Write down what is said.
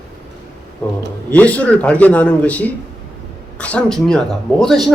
예수를 발견하는 것이 가장 중요하다. 모든 신학